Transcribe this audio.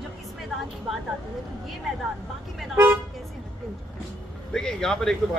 जब इस मैदान की बात आती है तो ये मैदान बाकी मैदानों से कैसे हटके हो जाता है? देखिए, यहाँ पर एक तो।